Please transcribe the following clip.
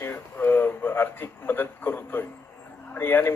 आर्थिक मदत करतोय आणि या.